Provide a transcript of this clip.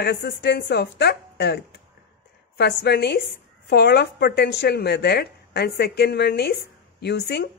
Resistance of the earth. First one is fall of potential method and second one is using